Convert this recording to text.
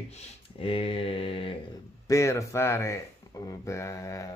Per fare